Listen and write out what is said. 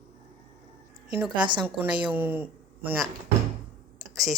Hinugasan ko na yung mga accessories.